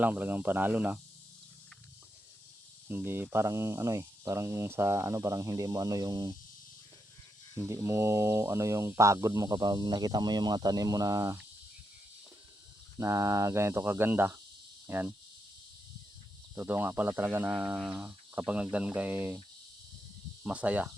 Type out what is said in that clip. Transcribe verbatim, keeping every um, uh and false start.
Lang talagang panalo na. Hindi parang ano eh, parang sa ano, parang hindi mo ano yung hindi mo ano yung pagod mo kapag nakita mo yung mga tanim mo na na ganito kaganda. Ayan. Totoo nga pala talaga na kapag nagtanim ka eh, masaya.